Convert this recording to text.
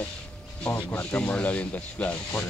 O Marcamos la orientación, claro.